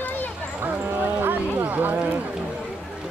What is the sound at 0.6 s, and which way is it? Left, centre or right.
Speech, right.